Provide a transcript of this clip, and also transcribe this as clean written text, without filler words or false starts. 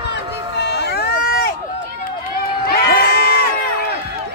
All right.